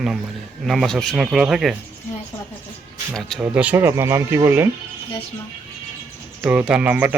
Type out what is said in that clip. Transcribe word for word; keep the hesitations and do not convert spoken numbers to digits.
নাম্বারে। নাম্বার সবসময় খোলা থাকে? হ্যাঁ, খোলা থাকে। আচ্ছা দর্শক, আপনার নাম কি বললেন? রেশমা। তো তার নাম্বারটা।